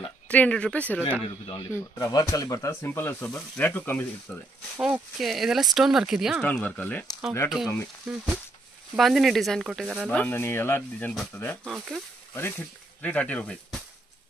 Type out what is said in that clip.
300 rupees ಇರುತ್ತೆ. 300 rupees only. Work ಅಲ್ಲಿ ಬರ್ತದೆ, ಸಿಂಪಲ್ ಅಲ್ಲಿ ಸೋಬರ್, ರೇಟು ಕಮ್ಮಿ ಇರ್ತದೆ. ಓಕೆ, ಇದೆಲ್ಲ ಸ್ಟೋನ್ ವರ್ಕ್ ಇದೆಯಾ? ಸ್ಟೋನ್ ವರ್ಕ್ ಅಲ್ಲಿ ರೇಟು ಕಮ್ಮಿ. ಬಾಂದಿನಿ ಡಿಸೈನ್ ಕೊಟ್ಟಿದ್ದಾರಲ್ವಾ? ಬಾಂಧನಿ ಎಲ್ಲ ಡಿಸೈನ್ ಬರ್ತದೆ. ಓಕೆ. ಬರೀ 330 ರುಪೀಸ್.